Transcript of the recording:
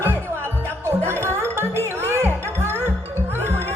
นี่ว่ากูจำตูดได้ น้ำค้างบ้านพี่อยู่นี่น้ำค้างพี่ขอ